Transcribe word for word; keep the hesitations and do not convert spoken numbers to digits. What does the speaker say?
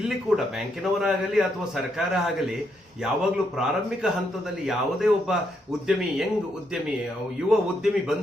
ಇಲ್ಲಿ ಕೂಡ ಬ್ಯಾಂಕಿನವರಾಗಲಿ ಅಥವಾ ಸರ್ಕಾರ ಆಗಲಿ, ಯಾವಾಗಲೂ ಪ್ರಾರಂಭಿಕ ಹಂತದಲ್ಲಿ ಯಾವುದೇ ಒಬ್ಬ ಉದ್ಯಮಿ, ಯಂಗ್ ಉದ್ಯಮಿ, ಯುವ ಉದ್ಯಮಿ ಬಂದ.